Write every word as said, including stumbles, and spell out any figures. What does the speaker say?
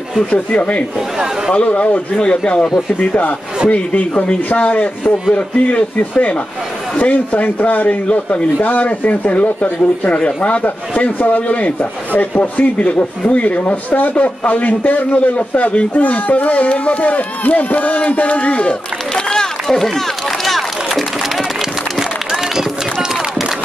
Successivamente. Allora oggi noi abbiamo la possibilità qui di incominciare a sovvertire il sistema, senza entrare in lotta militare, senza in lotta rivoluzionaria armata, senza la violenza. È possibile costituire uno Stato all'interno dello Stato in cui i padroni del vapore non potranno interagire. Ho finito.